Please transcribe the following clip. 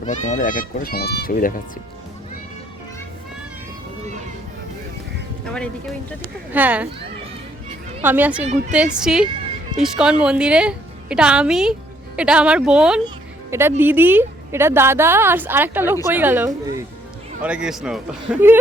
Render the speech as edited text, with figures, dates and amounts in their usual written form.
এবার তোমাদের এক এক করে সমস্ত ছবি দেখাচ্ছি। আবার এদিকেও ইন্টার দিতে হবে? হ্যাঁ, আমি আজকে ঘুরতে এসেছি ইস্কন মন্দিরে। এটা আমি, এটা আমার বোন, এটা দিদি, এটা দাদা, আর আরেকটা লোক কই গেল? হরে কৃষ্ণ।